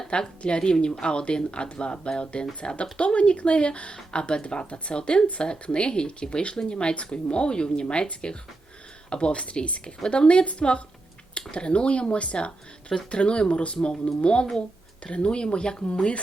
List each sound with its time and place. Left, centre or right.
0.1 s a woman's voice: left